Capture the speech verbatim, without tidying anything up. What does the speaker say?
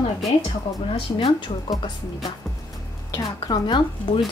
편하게 작업을 하시면 좋을 것 같습니다. 자, 그러면 몰드.